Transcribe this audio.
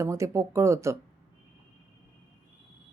मग ते पोकळ होतं.